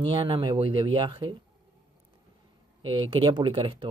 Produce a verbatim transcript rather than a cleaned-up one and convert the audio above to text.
Mañana me voy de viaje. Eh, quería publicar esto.